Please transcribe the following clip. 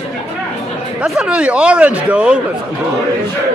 That's not really orange though.